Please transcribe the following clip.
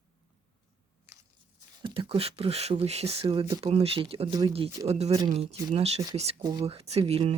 А також прошу вищі сили, допоможіть, одведіть, одверніть від наших військових, цивільних.